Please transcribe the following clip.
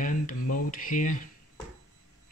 And the mode here.